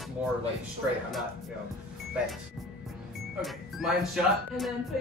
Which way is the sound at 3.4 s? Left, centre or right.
Centre.